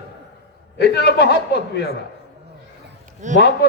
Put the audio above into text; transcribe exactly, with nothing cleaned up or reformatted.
এটা হলো মহব্বত। মিয়ারা মহব্বত।